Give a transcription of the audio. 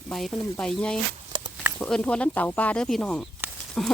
ใบเพิ่นใบใหญ่ เขาเอิ้นถั่วลันเตาป่าเด้อพี่น้อง